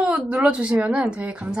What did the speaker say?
눌러주시면은 되게 감사.